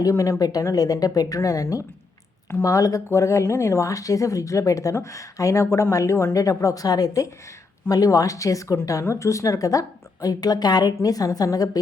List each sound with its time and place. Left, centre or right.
0.0 s speech: left
2.5 s speech: left
2.7 s speech: left